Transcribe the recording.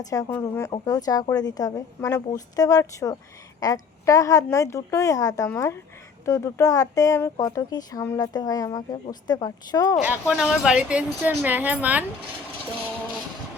আছে এখন রুমে, ওকেও চা করে দিতে হবে। মানে বুঝতে পারছো, একটা হাত নয় দুটোই হাত আমার। তো দুটো হাতে আমি কত কি সামলাতে হয় আমাকে, বুঝতে পারছো? এখন আমার বাড়িতে এসেছে মেহমান, তো।